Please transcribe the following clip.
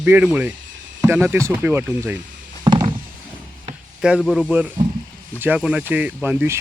बेडमुळे त्यांना ते सोपे वाटून जाईल. त्याचबरोबर ज्या कोणाचे बांधीव.